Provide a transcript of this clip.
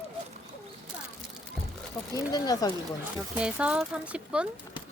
먹기 힘든 녀석이군. 이렇게 해서 30분?